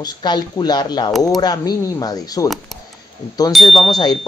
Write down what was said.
Calcular la hora mínima de sol. Entonces vamos a ir